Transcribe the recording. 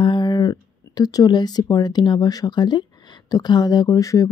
আর তো চলে এসেছি পরের দিন আবার সকালে। তো খাওয়া দাওয়া করে শুয়ে।